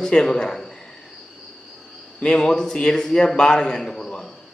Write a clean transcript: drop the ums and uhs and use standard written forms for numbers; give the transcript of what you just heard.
ප්‍රතික්ෂේප කරන්නේ. මේ මොහොත 100% බාර ගන්න පුළුවන්.